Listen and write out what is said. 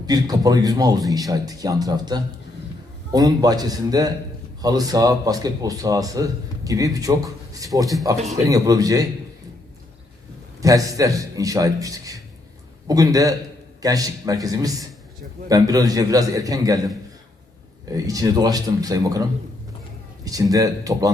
Bir kapalı yüzme havuzu inşa ettik yan tarafta. Onun bahçesinde halı saha, basketbol sahası gibi birçok sportif aktivitelerin yapılabileceği tesisler inşa etmiştik. Bugün de gençlik merkezimiz, ben biraz önce biraz erken geldim. İçine dolaştım Sayın Bakanım. İçinde toplantı.